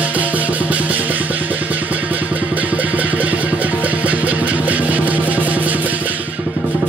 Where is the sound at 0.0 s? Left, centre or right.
Right.